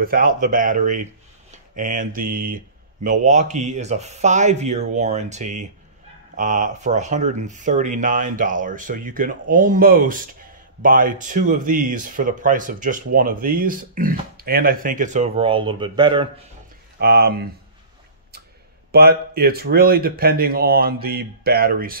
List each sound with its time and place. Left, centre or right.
0.0 s speech: right
17.0 s speech: right
18.9 s speech: right